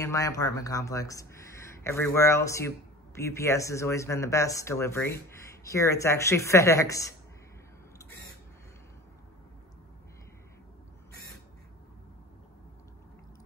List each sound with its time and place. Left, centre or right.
0.0 s speech: centre